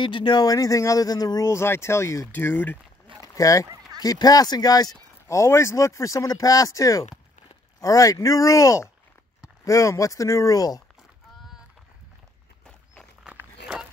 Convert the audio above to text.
Need to know anything other than the rules I tell you, dude. Okay? Keep passing, guys. Always look for someone to pass to. All right, new rule. Boom. What's the new rule?